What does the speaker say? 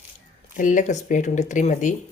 നല്ല ക്രിസ്പി ആയിട്ടുണ്ട്. ഇത്രയും മതി.